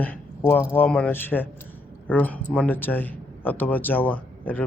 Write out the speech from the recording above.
হুয়া, হুয়া মানে সে, রুহ মানে যাই অথবা যাওয়া। এর।